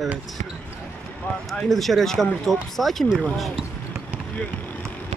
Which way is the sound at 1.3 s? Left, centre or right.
Left.